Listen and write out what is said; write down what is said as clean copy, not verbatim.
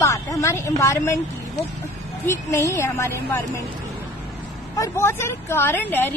बात है हमारे एनवायरनमेंट की, वो ठीक नहीं है हमारे एनवायरनमेंट के लिए। और बहुत सारे कारण है।